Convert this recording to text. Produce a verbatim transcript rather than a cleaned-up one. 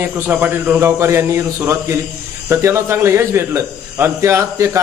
कृष्णा पाटील डोणगावकर यांनी सुरुवात केली, तर त्यांना चांगलं यश भेटलं आणि त्या ते.